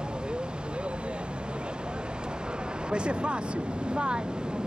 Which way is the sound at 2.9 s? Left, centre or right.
Right.